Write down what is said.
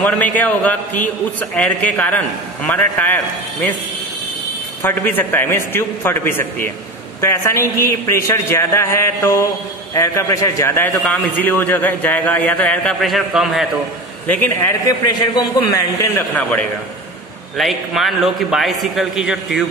Summer में क्या होगा कि उस एयर के कारण हमारा टायर मीन्स फट भी सकता है, मीन्स ट्यूब फट भी सकती है। तो ऐसा नहीं कि प्रेशर ज़्यादा है तो एयर का प्रेशर ज़्यादा है तो काम इजीली हो जाएगा, या तो एयर का प्रेशर कम है तो, लेकिन एयर के प्रेशर को हमको मेंटेन रखना पड़ेगा। लाइक मान लो कि बाइसिकल की जो ट्यूब